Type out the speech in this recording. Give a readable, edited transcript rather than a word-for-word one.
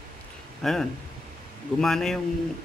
Ayun. Gumana yung